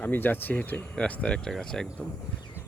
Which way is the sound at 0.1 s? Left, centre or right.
Left.